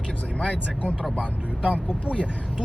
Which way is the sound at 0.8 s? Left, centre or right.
Centre.